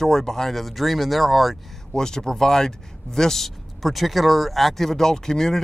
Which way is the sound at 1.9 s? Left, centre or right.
Centre.